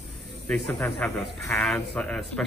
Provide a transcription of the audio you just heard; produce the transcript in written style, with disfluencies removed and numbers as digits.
They sometimes have those pads, especially.